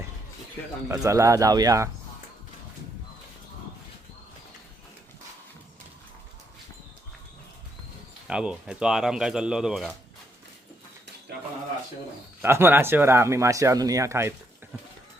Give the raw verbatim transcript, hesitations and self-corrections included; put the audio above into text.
चला जाऊया. हा भो, ह्याचो आराम काय चाललो होतो बघा. आपण आशेवर आम्ही मासे आणून या खायत.